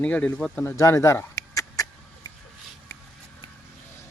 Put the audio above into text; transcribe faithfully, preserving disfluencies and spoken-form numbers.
వెళ్ళిపోతున్నా. జాని దారా.